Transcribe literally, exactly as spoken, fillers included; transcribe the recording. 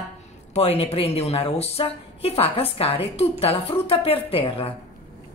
Poi ne prende una rossa e fa cascare tutta la frutta per terra.